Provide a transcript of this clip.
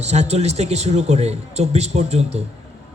47 থেকে শুরু করে 24 পর্যন্ত।